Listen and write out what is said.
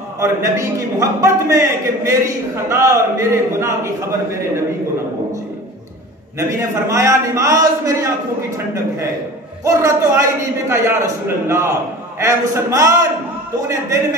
और नबी की मोहब्बत में कि मेरी खता और मेरे गुनाह की खबर मेरे नबी को न पहुंचे। नबी ने फरमाया नमाज मेरी आंखों की ठंडक है, कुर्रतु आइनी बिका या रसूल अल्लाह। ऐ मुसलमान, तूने दिन में।